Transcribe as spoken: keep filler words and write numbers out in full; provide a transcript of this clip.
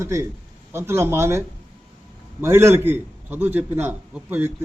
పంతులమ్మ ఆమె మహిళలకి చదువు చెప్పిన గొప్ప వ్యక్తి.